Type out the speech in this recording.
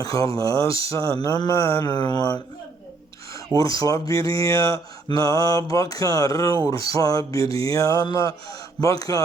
Kalasın Ömer var. Urfa bir yana bakar, Urfa bir yana bakar.